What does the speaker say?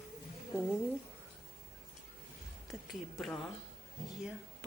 О, такий бра є.